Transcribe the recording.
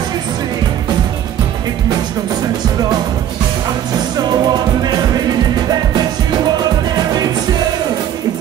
You see, it makes no sense at all. I'm just so ordinary, that makes you ordinary too.